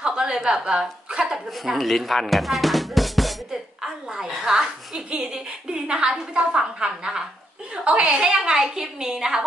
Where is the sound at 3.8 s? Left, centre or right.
Centre.